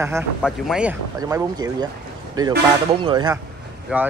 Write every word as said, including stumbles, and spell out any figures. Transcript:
Ha, ba triệu mấy à, ba triệu mấy bốn triệu vậy á. Đi được ba tới bốn người ha. Rồi.